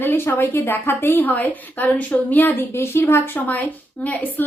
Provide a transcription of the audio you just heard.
সবাইকে দেখাতেই হয়, কারণ সৌমিয়াদি বেশিরভাগ সময়।